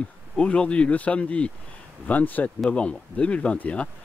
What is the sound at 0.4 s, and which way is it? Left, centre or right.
Speech, centre.